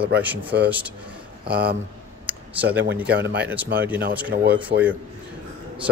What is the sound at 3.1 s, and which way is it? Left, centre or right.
Speech, right.